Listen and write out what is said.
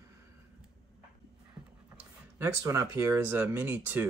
Next one up here is a Mini 2.